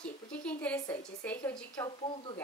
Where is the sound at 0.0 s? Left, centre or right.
Centre.